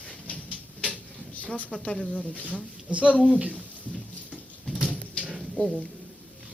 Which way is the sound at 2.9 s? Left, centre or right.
Right.